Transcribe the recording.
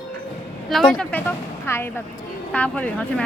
เราไม่จำเป็นต้องถ่ายแบบตามคนอื่นเขาใช่ไหม